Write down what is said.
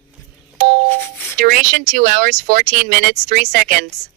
Duration 2 hours 14 minutes 3 seconds.